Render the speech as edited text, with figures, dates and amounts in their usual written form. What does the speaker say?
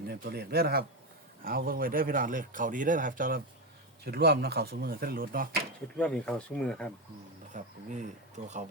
ในตัวเลขเด้อนะครับ เอาเบิ่งไว้เด้อพี่น้องเลขเขาดีเด้อนะครับเจ้าชุดร่วมเนาะเขาสมือเส้นรุดเนาะ ชุดร่วมนี่เขาซุ้มือครับ นะครับมีตัวเขา